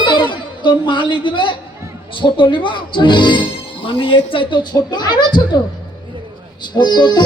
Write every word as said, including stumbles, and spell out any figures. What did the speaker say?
তোর- তোর মালি দিবে ছোট লিবা, মানে এর চাইতে ছোট। আরো ছোট। ছোট।